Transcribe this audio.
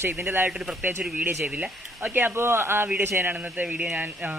പക്ഷേ ഇതിന്റെതായിട്ടൊരു പ്രത്യേകിച്ചൊരു വീഡിയോ ചെയ്തില്ല. ഓക്കെ, അപ്പോൾ ആ വീഡിയോ ചെയ്യാനാണ് ഇന്നത്തെ വീഡിയോ ഞാൻ.